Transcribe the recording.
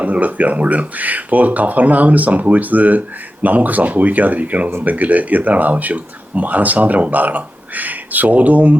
കിടക്കുകയാണ് മുഴുവനും. അപ്പോൾ കഫർണാമിന് സംഭവിച്ചത് നമുക്ക് സംഭവിക്കാതിരിക്കണമെന്നുണ്ടെങ്കിൽ എന്താണ് ആവശ്യം? മാനസാന്തരം ഉണ്ടാകണം. സോദോം